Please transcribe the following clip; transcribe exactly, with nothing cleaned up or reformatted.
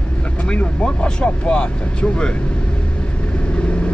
Tá comendo o banco ou a sua pata? Deixa eu ver.